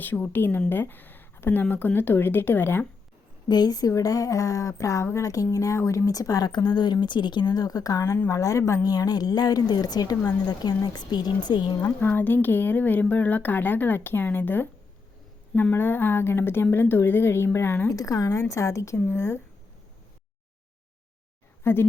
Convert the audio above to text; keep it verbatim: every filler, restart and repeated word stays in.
Shoot ചെയ്യുന്നുണ്ട്. അപ്പം നമുക്കൊന്ന് തൊഴുതിട്ട് വരാം. ഗൈസ്, ഇവിടെ പ്രാവുകളൊക്കെ ഇങ്ങനെ ഒരുമിച്ച് പറക്കുന്നതും ഒരുമിച്ച് ഇരിക്കുന്നതും ഒക്കെ കാണാൻ വളരെ ഭംഗിയാണ്. എല്ലാവരും തീർച്ചയായിട്ടും വന്ന് ഇതൊക്കെ ഒന്ന് എക്സ്പീരിയൻസ് ചെയ്യണം. ആദ്യം കയറി വരുമ്പോഴുള്ള കടകളൊക്കെയാണിത്. നമ്മൾ ആ ഗണപതി അമ്പലം തൊഴുത് കഴിയുമ്പോഴാണ് ഇത് കാണാൻ സാധിക്കുന്നത്. അതിന്.